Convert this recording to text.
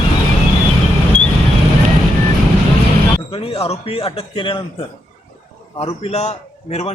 प्रकरणी आरोपी अटक केल्यानंतर आरोपीला मेहरबानी.